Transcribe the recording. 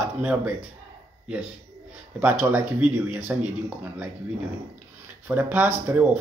Melbet. Yes. Mepakyɛw, like video yi, yɛn sɛ yɛdi nkɔmmɔ no, like video yi. For the past 3 or